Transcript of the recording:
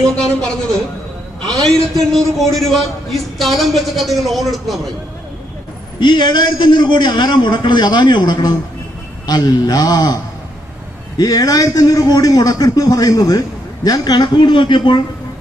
തിരുവന്താനം പറഞ്ഞത് 1800 കോടി രൂപ ഈ സ്ഥലം വെച്ചിട്ട് അദ്ദേഹം ലോൺ എടുക്കുന്ന പറയുന്നത്. ഈ 7500 കോടി ആരാ മുടക്കണത്? അദാനിയാ മുടക്കണത്? അല്ല. ഈ 7500 കോടി മുടക്കണമെന്ന് പറയുന്നത് ഞാൻ കണക്കുകൂടി നോക്കിയപ്പോൾ